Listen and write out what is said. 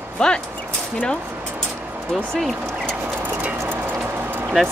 But, you know, we'll see. Let's